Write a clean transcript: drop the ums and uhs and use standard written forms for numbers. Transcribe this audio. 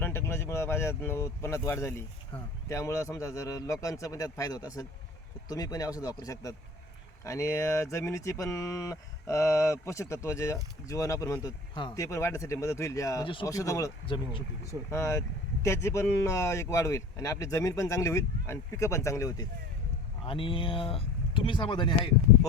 टेक्नॉलॉजीमुळे माझ्या उत्पन्नात वाढ झाली. त्यामुळं समजा जर लोकांचा पण त्यात फायदा होत असेल तर तुम्ही पण हे औषध वापरू शकतात आणि जमिनीची पण पोषक तत्व जे जीवन आपण म्हणतो ते पण वाढण्यासाठी मदत होईल या म्हणजे सुपीक औषधामुळं. होईल, जमीन सुपीक होईल. त्याची पण एक वाढ होईल आणि आपली जमीन पण चांगली होईल आणि पिकं पण चांगली होतील. आणि तुम्ही समाधानी आहे का? हो.